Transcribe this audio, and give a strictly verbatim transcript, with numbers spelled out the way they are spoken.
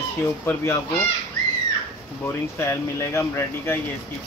इसके ऊपर भी आपको बोरिंग स्टाइल मिलेगा एम्ब्रॉयडरी का। ये इसकी।